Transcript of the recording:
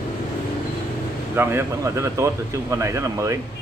Gioăng vẫn còn rất là tốt, chung con này rất là mới.